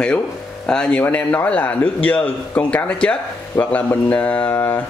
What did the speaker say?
Hiểu. Nhiều anh em nói là nước dơ con cá nó chết, hoặc là mình.